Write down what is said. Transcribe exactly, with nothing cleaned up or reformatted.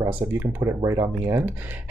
Aggressive, you can put it right on the end.